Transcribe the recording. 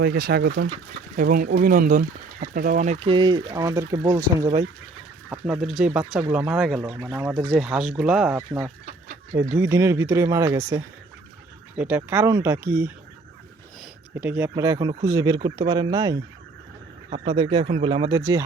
সবাইকে স্বাগতম এবং অভিনন্দন। আপনারা অনেকেই আমাদেরকে বলছেন যে ভাই, আপনাদের যে বাচ্চাগুলো মারা গেল, মানে আমাদের যে হাঁসগুলা আপনার এই 2 দিনের ভিতরে মারা গেছে, এটার কারণটা কি? এটা কি আপনারা এখনো খুঁজে বের করতে পারেন নাই? আপনাদেরকে এখন বলে, আমাদের যে